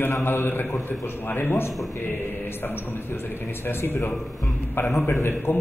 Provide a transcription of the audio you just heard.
A modo de recorte pues no haremos, porque estamos convencidos de que tiene que ser así, pero para no perder.